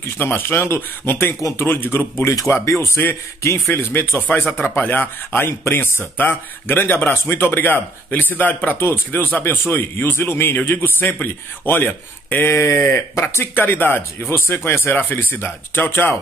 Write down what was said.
Que estamos achando, não tem controle de grupo político A, B ou C, que infelizmente só faz atrapalhar a imprensa, tá? Grande abraço, muito obrigado. Felicidade para todos, que Deus os abençoe e os ilumine. Eu digo sempre, olha, pratique caridade e você conhecerá a felicidade. Tchau, tchau.